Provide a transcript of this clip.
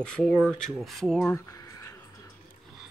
4, 204.